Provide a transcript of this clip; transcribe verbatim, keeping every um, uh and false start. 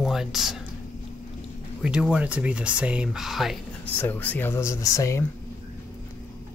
Want, we do want it to be the same height. So see how those are the same?